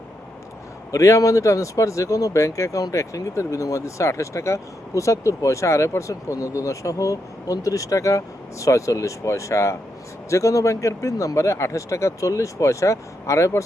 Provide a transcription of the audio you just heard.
Riya money transfer যে কোনো bank অ্যাকাউন্টে 1 রিঙ্গিতের বিনিময় দিচ্ছে 28 টাকা 75 পয়সা, 2.5% প্রণোদনা সহ 29 টাকা 46 পয়সা। যে কোনো ব্যাংকের পিন নাম্বারে 28 টাকা 40 পয়সা, 2.5।